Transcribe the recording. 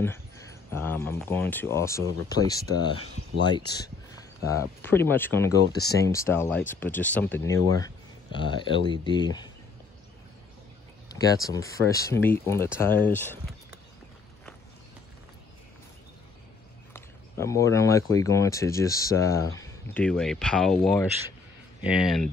I'm going to also replace the lights. Pretty much going to go with the same style lights, but just something newer, LED. Got some fresh meat on the tires. I'm more than likely going to just do a power wash and